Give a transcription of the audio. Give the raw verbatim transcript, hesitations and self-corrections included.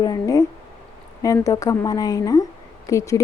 చూడండి, ఎంతో కమ్మనైన కిచిడి.